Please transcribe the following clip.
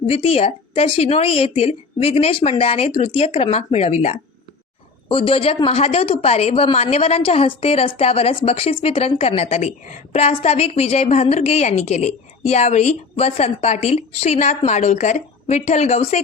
द्वितीय तर शिनोळी येथील विघ्नेश मंडळाने तृतीय क्रमांक मिळविला. उद्योजक महादेव तुपारे व मान्यवरांच्या हस्ते रस्त्यावरच बक्षीस वितरण करण्यात आले. प्रास्ताविक विजय भांदुर्गे यांनी केले. यावेळी वसंत पाटील, श्रीनाथ माडोलकर, विठ्ठल गवसे.